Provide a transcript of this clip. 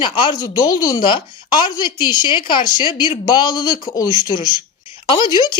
Arzu dolduğunda arzu ettiği şeye karşı bir bağlılık oluşturur. Ama diyor ki